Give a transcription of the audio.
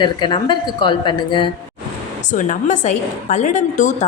இருக்க நம்பருக்கு கால் பண்ணுங்கள். ஸோ நம்ம சைட் பல்லடம் டு.